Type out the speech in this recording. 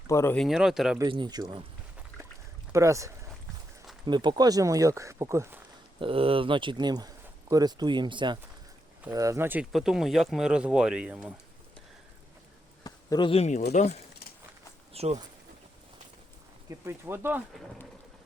Парогенератора, без нічого. Прес ми покажемо, як значить, ним користуємося. Значить, по тому, як ми розварюємо. Зрозуміло, да? Що кипить вода.